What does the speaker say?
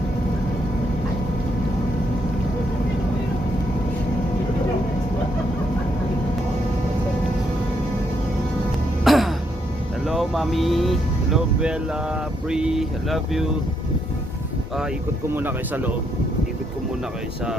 Hello, Mami. Hello, Bella, Bree. I love you. Ikot ko muna kayo sa loob. Ikot ko muna kayo sa